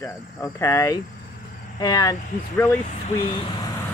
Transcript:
Okay? And he's really sweet.